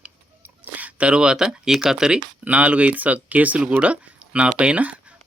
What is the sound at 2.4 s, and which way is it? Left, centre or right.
Speech, right.